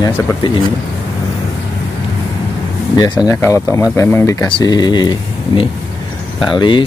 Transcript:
Seperti ini. Biasanya kalau tomat memang dikasih ini tali.